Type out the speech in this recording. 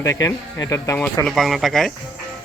দেখেন, এটার দাম আসলে বাংলা টাকায়।